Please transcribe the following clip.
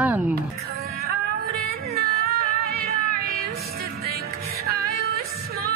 Come out at night. I used to think I was smart.